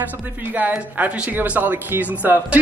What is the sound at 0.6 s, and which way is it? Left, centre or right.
Speech, right.